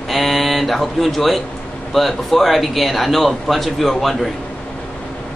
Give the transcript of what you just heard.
And I hope you enjoy it. But before I begin, I know a bunch of you are wondering,